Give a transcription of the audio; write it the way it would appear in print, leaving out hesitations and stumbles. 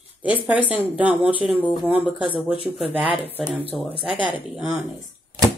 This person don't want you to move on because of what you provided for them, Taurus. I got to be honest.